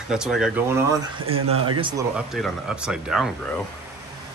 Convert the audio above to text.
That's what I got going on. And I guess a little update on the upside down grow.